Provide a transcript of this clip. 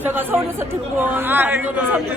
제가 서울에서 들고 온 담요를 선물.